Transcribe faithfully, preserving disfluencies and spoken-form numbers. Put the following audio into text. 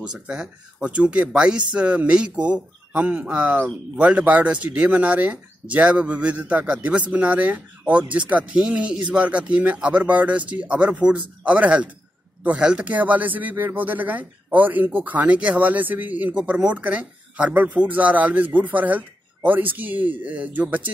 हो सकता है। और चूंकि बाईस मई को हम world biodiversity day मना रहे हैं, जैव विविधता का दिवस मना रहे हैं, और जिसका थीम ही इस बार का थीम है our biodiversity, our foods, our health। तो हेल्थ के हवाले से भी पेड़ पौधे लगाएं और इनको खाने के हवाले से भी इनको प्रमोट करें। Herbal foods are always good for health। और इसकी जो बच्चे।